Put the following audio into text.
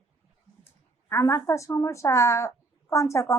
আমার তো সমস্যা কমসে কম।